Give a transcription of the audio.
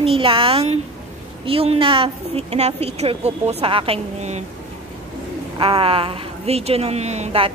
Nilang yung na feature ko po sa aking video nung dati.